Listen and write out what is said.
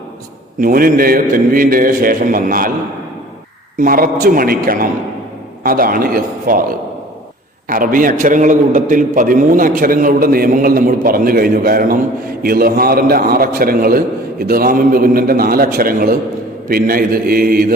നൂനിന്റെയോ തൻവീന്റെയോ ശേഷം വന്നാൽ മറച്ചു മണിക്കണം. അതാണ് ഇഖ്ഫാ. അറബി അക്ഷരങ്ങളുടെ കൂട്ടത്തിൽ 13 അക്ഷരങ്ങളുടെ നിയമങ്ങൾ നമ്മൾ പറഞ്ഞു കഴിഞ്ഞു. കാരണം ഇൽഹാറിന്റെ 6 അക്ഷരങ്ങൾ, ഇദ്ഗാമും ബിഗുന്നന്റെ 4 അക്ഷരങ്ങൾ, പിന്നെ ഇത്.